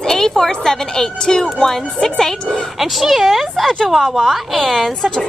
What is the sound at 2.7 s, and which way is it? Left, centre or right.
Speech, centre.